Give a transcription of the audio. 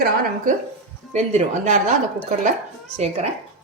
நமக்கு வெந்துடும். அதனால தான் அந்த குக்கரில் சேர்க்குறேன்.